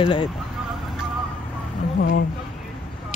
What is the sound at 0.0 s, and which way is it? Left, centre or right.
Speech, centre.